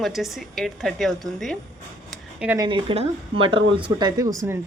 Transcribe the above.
వచ్చేసి 8:30 అవుతుంది. ఇక నేను ఇక్కడ మటర్ ఒలుచుకుంటా అయితే కూర్చుని.